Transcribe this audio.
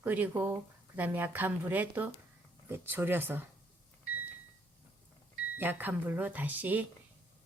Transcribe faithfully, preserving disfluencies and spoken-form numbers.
끓이고 그 다음에 약한 불에 또 졸여서 약한 불로 다시.